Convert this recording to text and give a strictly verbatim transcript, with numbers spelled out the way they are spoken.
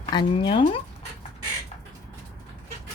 안녕.